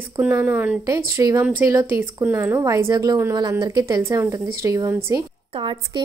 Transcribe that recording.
తీసుకున్నాను అంటే శ్రీవంశీలో తీసుకున్నాను. వైజాగ్లో ఉన్న వాళ్ళందరికీ తెలిసే ఉంటుంది శ్రీవంశీ. కార్డ్స్కి.